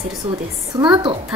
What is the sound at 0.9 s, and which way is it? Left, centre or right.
Speech, right.